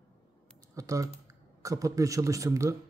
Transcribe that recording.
Hatta kapatmaya çalıştığımda.